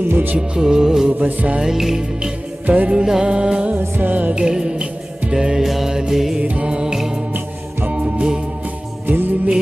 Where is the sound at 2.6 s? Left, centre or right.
Right.